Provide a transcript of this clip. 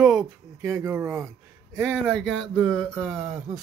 Soap, can't go wrong. And I got the, let's